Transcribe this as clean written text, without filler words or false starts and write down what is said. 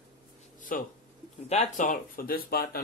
So that's all for this part.